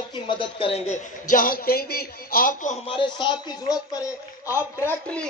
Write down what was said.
की मदद करेंगे। जहां कहीं भी आपको हमारे साथ की जरूरत पड़े, आप डायरेक्टली।